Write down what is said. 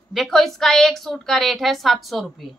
देखो, इसका एक सूट का रेट है 700 रुपये।